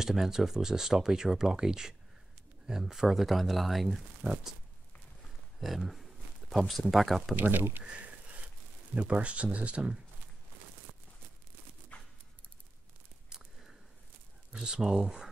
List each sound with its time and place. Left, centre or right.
0.0 s speech: centre
4.2 s speech: right
5.6 s a sound: centre
6.7 s speech: centre
7.8 s sniff: right
8.9 s speech: right
11.9 s dog: left
13.3 s a sound: centre
14.5 s speech: centre